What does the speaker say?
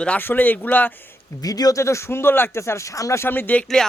আসলে এগুলা ভিডিওতে তো সুন্দর লাগতেছে, আর সামনাসামনি দেখলে।